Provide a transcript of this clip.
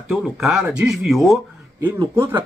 No cara, desviou, ele no contra.